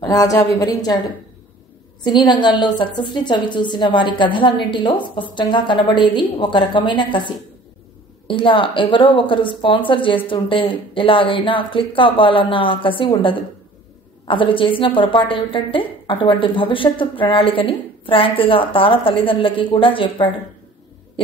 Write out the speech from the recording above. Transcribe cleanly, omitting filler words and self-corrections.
రాజా వివరించాడు. సినీ రంగంలో సక్సెస్ని చవి చూసిన వారి కథలన్నింటిలో స్పష్టంగా కనబడేది ఒక రకమైన కసి. ఇలా ఎవరో ఒకరు స్పాన్సర్ చేస్తుంటే ఎలాగైనా క్లిక్ అవ్వాలన్న కసి ఉండదు. అతడు చేసిన పొరపాటు ఏమిటంటే అటువంటి భవిష్యత్తు ప్రణాళికని ఫ్రాంక్గా తార తల్లిదండ్రులకి కూడా చెప్పాడు.